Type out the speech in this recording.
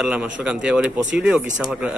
La mayor cantidad de goles posible o quizás va a